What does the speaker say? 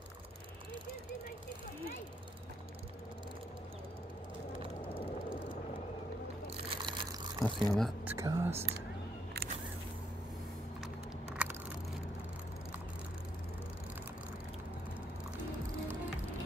Nothing on that cast.